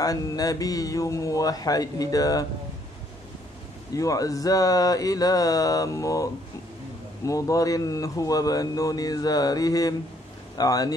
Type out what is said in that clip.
النبي موحدا يعزى إلى مضر هو ابن نزارهم. أعني.